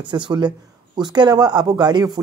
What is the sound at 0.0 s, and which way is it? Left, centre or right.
Speech, centre.